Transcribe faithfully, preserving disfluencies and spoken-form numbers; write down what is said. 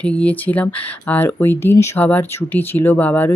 গিয়েছিলাম। আর ওই দিন সবার ছুটি ছিল, বাবারও।